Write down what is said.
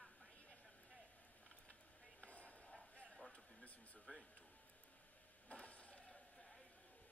Part of the missing surveying tool.